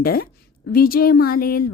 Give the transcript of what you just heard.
വിജയമാലയിൽ.